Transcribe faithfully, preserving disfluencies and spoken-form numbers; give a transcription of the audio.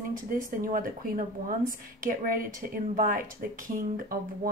To this, then you are the Queen of Wands. Get ready to invite the King of Wands.